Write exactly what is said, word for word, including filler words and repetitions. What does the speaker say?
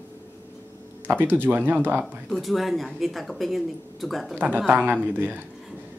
Tapi tujuannya untuk apa itu? Tujuannya kita kepingin juga terkenal. Tanda tangan gitu ya.